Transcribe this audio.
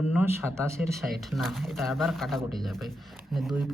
27-এর 60, না এটা আবার কাটাকুটি যাবে, মানে 2।